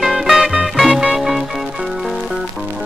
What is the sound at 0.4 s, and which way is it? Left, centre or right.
Music, centre.